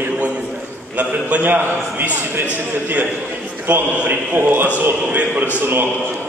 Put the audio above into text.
На придбання 235 тонн рідкого азоту використано.